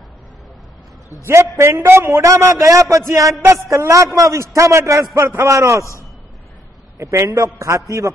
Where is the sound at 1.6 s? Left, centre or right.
Right.